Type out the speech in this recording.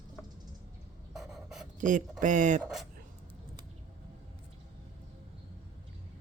78